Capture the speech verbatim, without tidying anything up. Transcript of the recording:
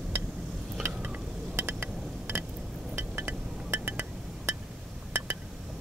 (no speech)